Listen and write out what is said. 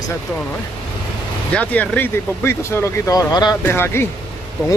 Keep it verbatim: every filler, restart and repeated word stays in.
Ese tono, ¿eh? Ya tierrita y polvito se lo quito ahora. Ahora deja aquí con